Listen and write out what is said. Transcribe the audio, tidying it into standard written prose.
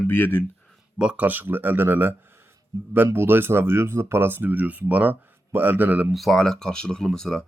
Biyedin. Bak karşılıklı elden ele. Ben buğdayı sana veriyorum, sen de parasını veriyorsun bana. Bu elden ele mufaale karşılıklı mesela.